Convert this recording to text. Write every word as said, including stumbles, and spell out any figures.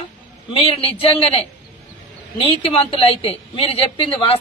మీరు నిజంగానే నీతిమంతులైతే మీరు చెప్పింది వాస్తవం.